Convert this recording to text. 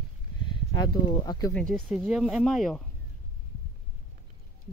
A que eu vendi esse dia é maior.